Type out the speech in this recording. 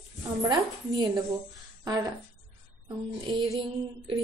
আমরা নিয়ে নেব। আর এই রিং।